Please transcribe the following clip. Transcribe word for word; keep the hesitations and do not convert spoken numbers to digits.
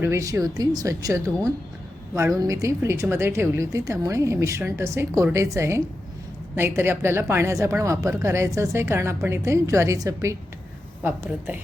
पूर्वीची होती, स्वच्छ धुवून वाळून मी ती फ्रीजमध्ये ठेवली होती, त्यामुळे हे मिश्रण तसे कोरडेच आहे. नाहीतरी आपल्याला पाण्याचा पण वापर करायचाच आहे, कारण आपण इथे ज्वारीचं पीठ वापरत आहे.